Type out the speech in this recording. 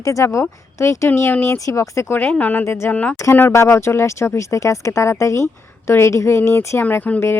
যাব, তো একটু নিয়েও নিয়েছি বক্সে করে ননদের জন্য। এখানে ওর বাবাও চলে আসছে অফিস থেকে আজকে তাড়াতাড়ি, তো রেডি হয়ে নিয়েছি আমরা এখন বের।